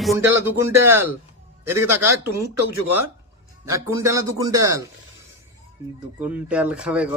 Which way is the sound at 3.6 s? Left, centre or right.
Centre.